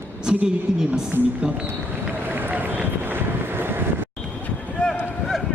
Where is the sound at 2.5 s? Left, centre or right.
Right.